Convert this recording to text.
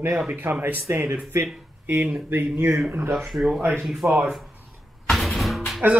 Now become a standard fit in the new Indestro 85. As I